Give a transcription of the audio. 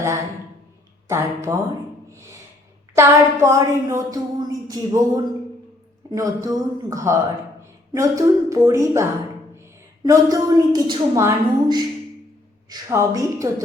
তারপর তারপর নতুন জীবন, নতুন ঘর, নতুন পরিবার, নতুন কিছু মানুষ, সবই তো।